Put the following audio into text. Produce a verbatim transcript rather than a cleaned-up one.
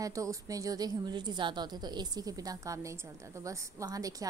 तो उसमें जो है ह्यूमिडिटी ज़्यादा होती है, तो एसी के बिना काम नहीं चलता। तो बस वहाँ देखिए।